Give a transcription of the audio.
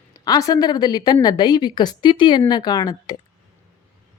ಆ ಸಂದರ್ಭದಲ್ಲಿ ತನ್ನ ದೈವಿಕ ಸ್ಥಿತಿಯನ್ನು ಕಾಣುತ್ತೆ.